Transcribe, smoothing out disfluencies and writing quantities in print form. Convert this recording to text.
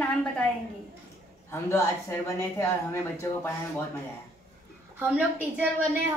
नाम बताएंगे। हम दो आज सर बने थे और हमें बच्चों को पढ़ाने में बहुत मजा आया। हम लोग टीचर बने।